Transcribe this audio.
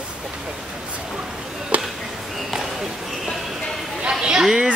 Easy.